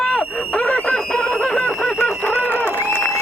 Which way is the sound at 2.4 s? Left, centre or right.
Left.